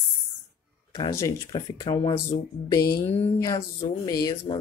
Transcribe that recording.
Tá, gente? Pra ficar um azul bem azul mesmo.